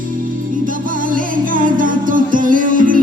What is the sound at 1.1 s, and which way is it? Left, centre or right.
Music, right.